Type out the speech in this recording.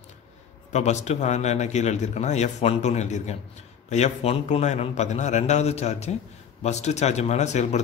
இப்போ ஃபஸ்ட்டு ஃபேனில் என்ன கீழே எழுதியிருக்கேன்னா F12ன்னு எழுதியிருக்கேன். இப்போ F12னா என்னென்னு பார்த்தீங்கன்னா ரெண்டாவது charge first charge மேலே செயல்படுத்த.